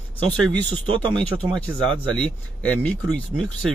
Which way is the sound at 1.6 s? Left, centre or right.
Centre.